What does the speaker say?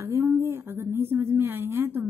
आ गए होंगे। अगर नहीं समझ में आए हैं तो।